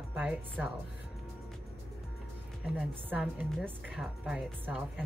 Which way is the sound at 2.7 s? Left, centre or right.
Centre.